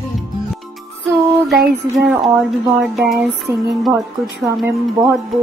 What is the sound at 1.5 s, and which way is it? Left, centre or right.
Music, right.